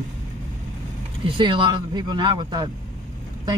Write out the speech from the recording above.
You see a lot of the people now with that thing.